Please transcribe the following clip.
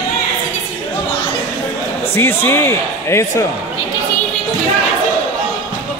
Sí, sí, eso. Es que si dice.